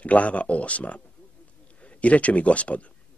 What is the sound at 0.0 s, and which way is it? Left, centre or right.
Speech, left.